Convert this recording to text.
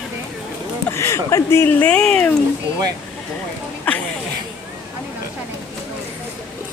Madilim. Uwi. Uwi. Uwi.